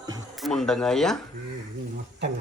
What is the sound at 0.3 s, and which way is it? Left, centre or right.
Speech, centre.